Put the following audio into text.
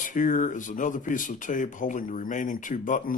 Here is another piece of tape holding the remaining two buttons.